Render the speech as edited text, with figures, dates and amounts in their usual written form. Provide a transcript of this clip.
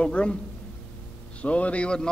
Pilgrim so that he would